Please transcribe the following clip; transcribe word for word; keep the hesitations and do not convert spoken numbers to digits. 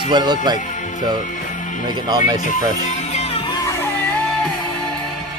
This is what it looked like. So make it all nice and fresh.